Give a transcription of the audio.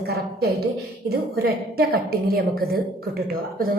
കറക്റ്റായിട്ട് ഇത് ഒരൊറ്റ കട്ടിങ്ങിൽ നമുക്കിത് കിട്ടും കേട്ടോ. അപ്പോൾ ഇതൊന്ന്.